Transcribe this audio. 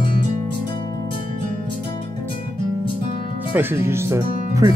It's basically just a